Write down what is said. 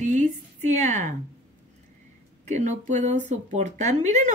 Delicia que no puedo soportar. Miren.